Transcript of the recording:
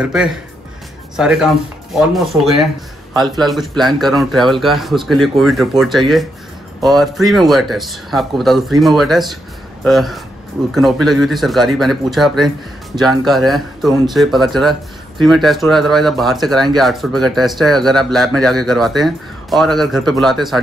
घर पे सारे काम ऑलमोस्ट हो गए हैं। हाल फिलहाल कुछ प्लान कर रहा हूँ ट्रैवल का, उसके लिए कोविड रिपोर्ट चाहिए और फ्री में हुआ है टेस्ट। आपको बता दूँ फ्री में हुआ है टेस्ट। कनोपी लगी हुई थी सरकारी, मैंने पूछा अपने जानकार हैं तो उनसे पता चला फ्री में टेस्ट हो रहा है। अदरवाइज आप बाहर से कराएंगे 800 रुपये का टेस्ट है अगर आप लैब में जाके करवाते हैं, और अगर घर पे बुलाते हैं।